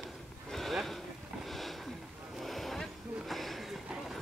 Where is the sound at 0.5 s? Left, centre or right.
Centre.